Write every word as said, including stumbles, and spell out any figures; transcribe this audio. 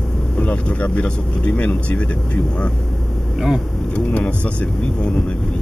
Quell'altro che abita sotto di me non si vede più, eh. No. Perché uno non sa se è vivo o non è vivo.